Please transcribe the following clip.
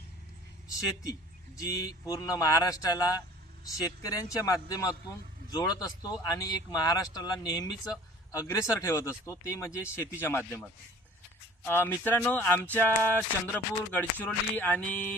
शेती जी पूर्ण महाराष्ट्राला शेतकऱ्यांच्या माध्यमातून जोडत असतो आणि एक महाराष्ट्राला नेहमीच अग्रेसर ठेवत असतो, ते म्हणजे शेतीच्या माध्यमातून. मित्रांनो, आमच्या चंद्रपूर, गडचिरोली आणि